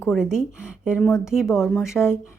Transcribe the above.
করে দিই। এর মধ্যেই বরমশাই।